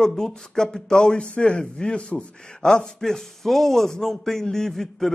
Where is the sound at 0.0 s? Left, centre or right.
Centre.